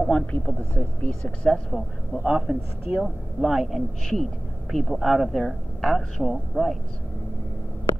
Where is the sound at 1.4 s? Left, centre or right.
Centre.